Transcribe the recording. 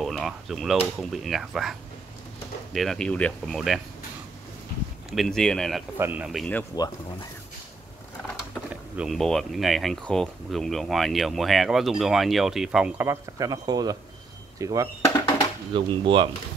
Nó dùng lâu không bị ngả vàng. Đấy là cái ưu điểm của màu đen. Bên ria này là cái phần bình nước bùa này. Dùng bồ ẩm những ngày hanh khô, dùng điều hòa nhiều. Mùa hè các bác dùng điều hòa nhiều thì phòng các bác chắc chắn nó khô rồi. Thì các bác dùng bùa.